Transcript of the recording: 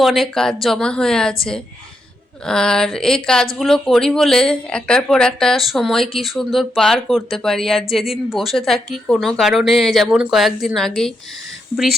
অনেক কাজ জমা হয়ে আছে। আর এই কাজগুলো করি বলে একটার পর একটা সময় কি সুন্দর পার করতে পারি। আর যেদিন বসে থাকি কোনো কারণে, যেমন কয়েকদিন আগেই বৃষ্টি।